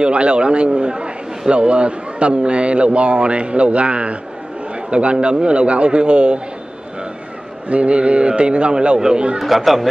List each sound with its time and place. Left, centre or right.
0.0 s a man's voice: right
7.6 s a man's voice: right
9.4 s speech: centre